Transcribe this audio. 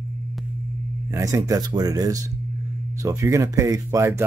And I think that's what it is. So if you're going to pay $5.